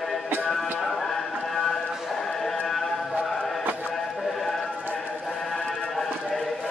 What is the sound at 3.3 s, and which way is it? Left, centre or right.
Music, centre.